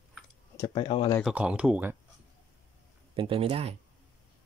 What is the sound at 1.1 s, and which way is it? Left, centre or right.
Speech, centre.